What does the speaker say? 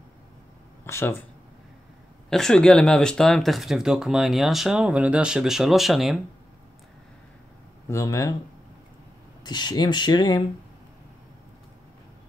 עכשיו, איכשהו הגיע ל-102, תכף נבדוק מה העניין שם, אבל אני יודע שב-3 שנים, זה אומר 90 שירים.